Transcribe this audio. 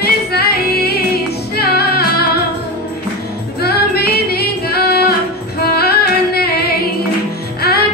Is Aisha, the meaning of her name. I